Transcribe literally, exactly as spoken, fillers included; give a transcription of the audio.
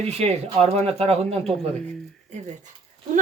Şehir, Arvana tarafından topladık. Evet.